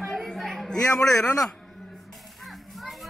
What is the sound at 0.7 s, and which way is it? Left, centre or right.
Speech, centre.